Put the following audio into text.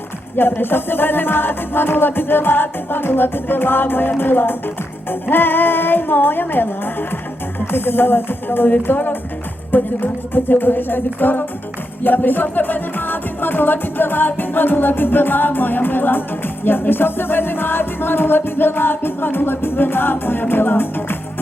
Я прийшов, тебе нема, підманула, підвела, підманула, підвела, моя мила. Гей, моя мила. Ти казала, у вівторок, поцілуєш, поцілуєш разів 40. Я прийшов, тебе нема, підманула, підвела, підманула, підвела, моя мила. Я прийшов, тебе нема, підманула, підвела, підманула, підвела, моя мила.